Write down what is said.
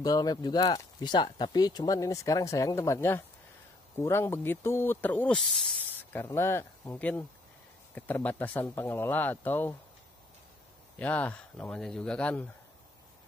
Google Map juga bisa, tapi cuman ini sekarang sayang tempatnya kurang begitu terurus karena mungkin keterbatasan pengelola atau ya namanya juga kan.